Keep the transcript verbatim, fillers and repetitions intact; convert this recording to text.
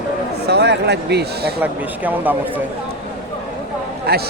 সওয়া এক লাখ বিশ। এক লাখ বিশ। কেমন দাম উঠছে? আশি।